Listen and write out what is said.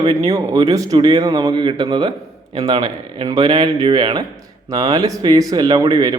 Revenue ഒരു സ്റ്റുഡിയോയിൽ നിന്ന് നമുക്ക് കിട്ടുന്നത് എന്താണ്? 80,000 രൂപയാണ്. 4 സ്പേസ് എല്ലാം കൂടി വരും.